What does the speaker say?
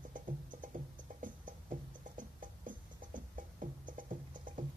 (no speech)